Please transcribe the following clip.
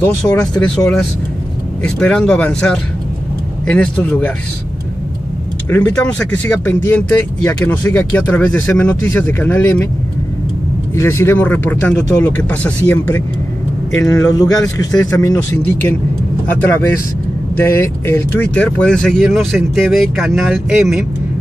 2 horas, 3 horas esperando avanzar en estos lugares. Lo invitamos a que siga pendiente y a que nos siga aquí a través de CM Noticias de Canal M, y les iremos reportando todo lo que pasa siempre en los lugares que ustedes también nos indiquen a través de el Twitter. Pueden seguirnos en TV Canal M.